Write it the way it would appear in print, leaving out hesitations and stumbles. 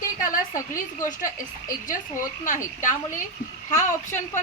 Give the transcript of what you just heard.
प्रत्येकाला सगळीच गोष्ट ॲडजस्ट होत नाही, त्यामुळे हा ऑप्शन पण.